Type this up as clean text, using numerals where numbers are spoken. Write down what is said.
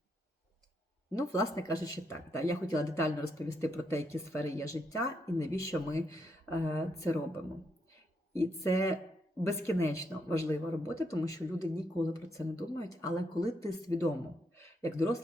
Ну, власне кажучи, так. Да. Я хотіла детально розповісти про те, які сфери є життя і навіщо ми це робимо. І це безкінечно важлива робота, тому що люди ніколи про це не думають, але коли ти свідомо, як дорослий